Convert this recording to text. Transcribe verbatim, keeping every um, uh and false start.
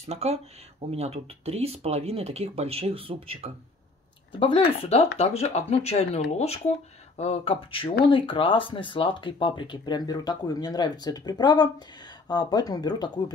Чеснока у меня тут три с половиной таких больших зубчика. Добавляю сюда также одну чайную ложку копченой красной сладкой паприки. Прям беру такую, мне нравится эта приправа, поэтому беру такую.